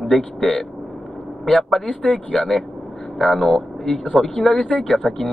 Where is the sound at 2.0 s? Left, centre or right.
Left.